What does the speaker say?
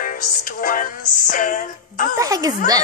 What the heck is this?